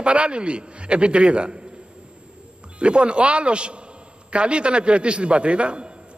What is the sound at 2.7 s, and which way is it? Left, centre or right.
A man's voice, right.